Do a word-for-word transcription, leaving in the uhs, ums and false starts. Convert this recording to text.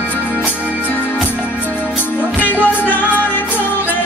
Non mi guardare come